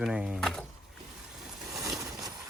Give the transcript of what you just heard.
주네.